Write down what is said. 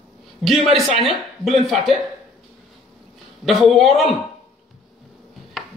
Guy Marius Sagna, bu leen fàtte, dafa wooroon.